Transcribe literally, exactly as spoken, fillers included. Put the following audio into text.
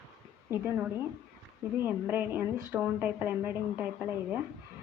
ಇದು ನೋಡಿ, ಇದು ಎಂಬ್ರಾಯ್ಡಿಂಗ್ ಅಂದರೆ ಸ್ಟೋನ್ ಟೈಪಲ್ಲಿ, ಎಂಬ್ರಾಯ್ಡಿಂಗ್ ಟೈಪಲ್ಲೇ ಇದೆ.